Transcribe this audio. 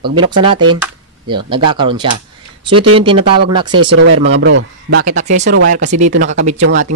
Pag binuksan natin, yun, nagkakaroon siya. So ito yung tinatawag na accessory wire mga bro. Bakit accessory wire? Kasi dito nakakabit yung ating